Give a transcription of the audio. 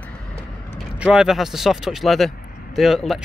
Driver has the soft touch leather, the